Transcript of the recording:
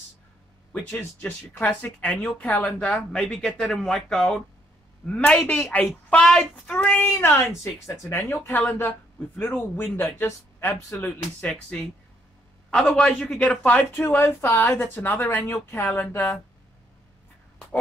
which is just your classic annual calendar. Maybe get that in white gold. Maybe a 5396. That's an annual calendar with little window, just absolutely sexy. Otherwise, you could get a 5205. That's another annual calendar.